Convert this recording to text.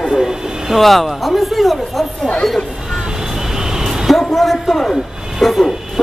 বাহ বাহ। হামেশাই হবে, সবসময়। এই দেখুন, কেউ করে দেখতে পারেন এসে।